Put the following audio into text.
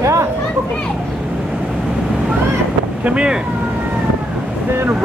Yeah. Come here. Then.